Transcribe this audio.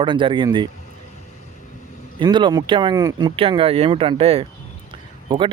జరిగింది. ఇందులో ముఖ్యంగా ఏమిటంటే, ఒకటి.